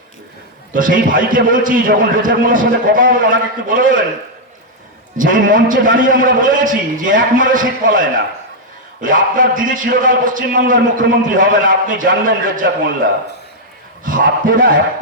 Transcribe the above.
তো সেই ভাইকে বলছি, যখন রেজ্জাক মোল্লার সাথে কথা হবে ওনাকে একটু বলে দেবেন যে এই মঞ্চে দাঁড়িয়ে আমরা বলে গেছি যে এক মারে শীত পালায় না। ওই আপনার দিদি চিরকাল পশ্চিমবাংলার মুখ্যমন্ত্রী হবে না, আপনি জানবেন রেজ্জাক মোল্লা। হাতে না।